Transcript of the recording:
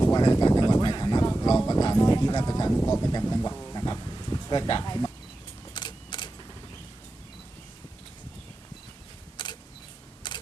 ผู้ว่าราชการจังหวัดในฐานะรองประธานมูลที่ราชประชานุเคราะห์ประจำจังหวัดนะครับ ก็จะ